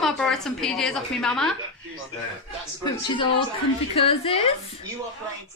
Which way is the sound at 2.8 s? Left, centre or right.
Centre.